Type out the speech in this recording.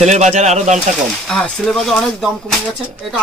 সেলের বাজারে আরো দামটা কম। হ্যাঁ, সেলের বাজারে অনেক দাম কমে গেছে। এটা।